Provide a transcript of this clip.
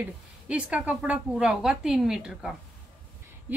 इसका कपड़ा पूरा होगा 3 मीटर का।